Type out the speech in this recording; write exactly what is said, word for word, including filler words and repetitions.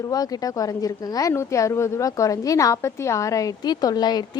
ரூபா கிட்ட குறைஞ்சிருக்குங்க. நூற்றி அறுபது ரூபா குறைஞ்சி நாற்பத்தி ஆறாயிரத்தி தொள்ளாயிரத்தி.